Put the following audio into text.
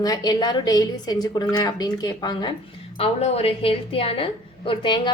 எல்லாரும் டெய்லியும் செஞ்சு கொடுங்க அப்படின்னு கேட்பாங்க. அவ்வளோ ஒரு ஹெல்த்தியான ஒரு தேங்காய்.